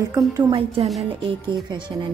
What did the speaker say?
Welcome to my channel AK Fashion and.